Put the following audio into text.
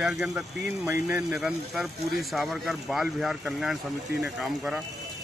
विहार के अंदर 3 महीने निरंतर पूरी सावरकर बाल विहार कल्याण समिति ने काम करा।